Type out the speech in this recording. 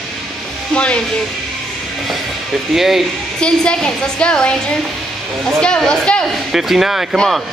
Come on, Andrew. 58. 10 seconds. Let's go, Andrew. Let's go, let's go. 59, come on.